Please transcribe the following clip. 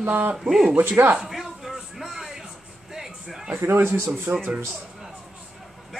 Ooh, what you got? I could always use some filters.